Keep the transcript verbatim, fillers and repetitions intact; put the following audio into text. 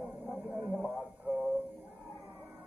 پکھ۔